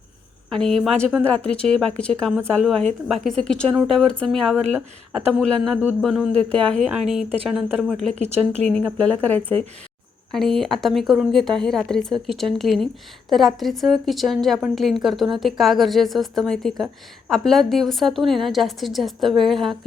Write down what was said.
आणि माझे पण रात्रीचे बाकीचे कामं चालू आहेत. बाकीचं किचन ओट्यावरचं मी आवरलं. आता मुलांना दूध बनवून देते आहे आणि त्याच्यानंतर म्हटलं किचन क्लिनिंग आपल्याला करायचं आहे. आणि आता मी करून घेत आहे रात्रीचं किचन क्लिनिंग. तर रात्रीचं किचन जे आपण क्लीन करतो ना, ते का गरजेचं असतं माहिती का? आपला दिवसातून आहे ना जास्तीत जास्त वेळ हा.